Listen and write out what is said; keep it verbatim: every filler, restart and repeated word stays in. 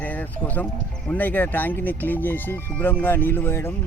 కోసం ఉన్న ఇక్కడ ట్యాంక్ని క్లీన్ చేసి శుభ్రంగా నీళ్లు పోయడం.